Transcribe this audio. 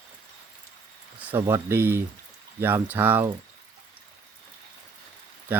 สวัสดียามเช้า